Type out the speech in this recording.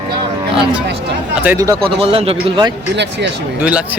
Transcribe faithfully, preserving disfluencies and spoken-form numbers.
আচ্ছা আচ্ছা, এই দুটো কত বললেন রফিকুল ভাই? দুই লাখ ছিয়াশি। দুই লাখ।